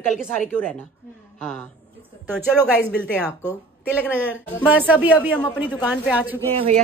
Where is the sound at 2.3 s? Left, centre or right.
Centre.